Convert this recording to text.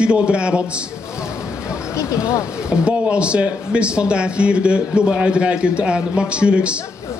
Noord-Brabant. Een bouw als mis vandaag hier de bloemen uitreikend aan Max Gulickx.